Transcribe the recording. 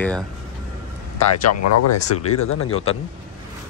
Tải trọng của nó có thể xử lý được rất là nhiều tấn.